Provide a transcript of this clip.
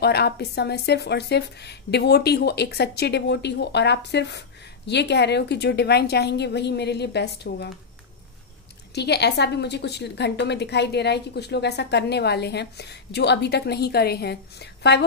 और आप इस समय सिर्फ और सिर्फ डिवोटी हो, एक सच्चे डिवोटी हो, और आप सिर्फ ये कह रहे हो कि जो डिवाइन चाहेंगे वही मेरे लिए बेस्ट होगा, ठीक है। ऐसा भी मुझे कुछ घंटों में दिखाई दे रहा है कि कुछ लोग ऐसा करने वाले हैं जो अभी तक नहीं करे हैं। फाइव।